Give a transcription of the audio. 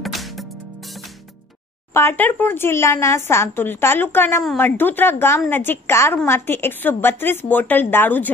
પાટણપુર જિલ્લાના સાંતોલ તાલુકાના મઢુત્રા ગામ નજીક કારમાંથી 132 બોટલ દારૂ.